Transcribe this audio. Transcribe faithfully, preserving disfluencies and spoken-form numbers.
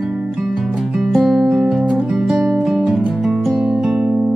(no speech)